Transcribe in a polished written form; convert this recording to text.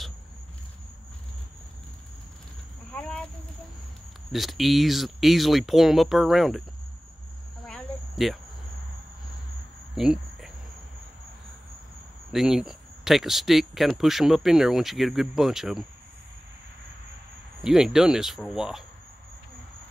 How do I add these again? Just easily pour them up around it. Around it? Yeah. Then you take a stick, kind of push them up in there once you get a good bunch of them. You ain't done this for a while.